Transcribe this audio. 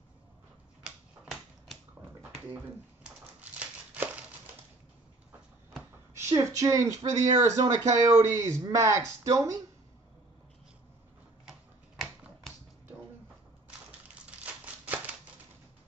Connor McDavid. Shift change for the Arizona Coyotes, Max Domi. Max Domi.